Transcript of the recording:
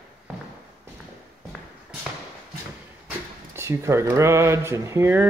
Two-car garage in here.